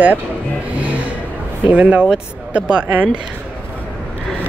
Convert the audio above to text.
Even though it's the butt end.